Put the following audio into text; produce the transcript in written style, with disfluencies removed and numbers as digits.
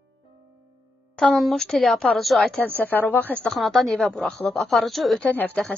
Tanınmış teleaparıcı Aytən Səfərova xəstəxanadan evə buraxılıb. Aparıcı ötən həftə.